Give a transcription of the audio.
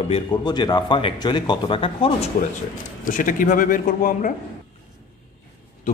বের করব যে রাফা অ্যাকচুয়ালি কত টাকা খরচ করেছে। তো সেটা কিভাবে বের করব আমরা? তো